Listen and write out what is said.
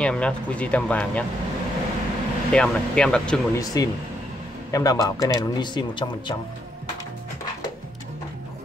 Em nhá, Fuji tem vàng nhá. Tem này, tem đặc trưng của Nissin. Em đảm bảo cái này là Nissin 100%.